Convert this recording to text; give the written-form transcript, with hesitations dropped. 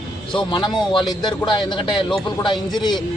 So మనము వాళ్ళిద్దరు కూడా, ఎందుకంటే లోపల కూడా ఇంజరీ.